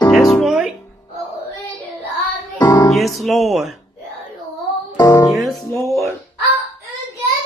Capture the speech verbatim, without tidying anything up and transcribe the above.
That's right. Yes, Lord. Yes, Lord.